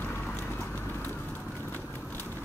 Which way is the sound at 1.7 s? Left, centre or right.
Left.